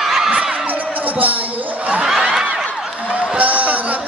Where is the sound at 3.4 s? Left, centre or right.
Right.